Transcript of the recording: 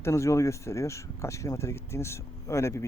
Gittiğiniz yolu gösteriyor. Kaç kilometre gittiğiniz öyle bir.